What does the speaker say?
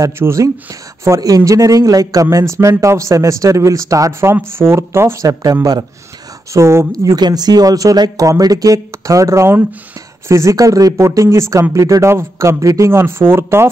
Are choosing. For engineering, like commencement of semester will start from 4th of September. So you can see also like COMEDK third round physical reporting is completing on 4th of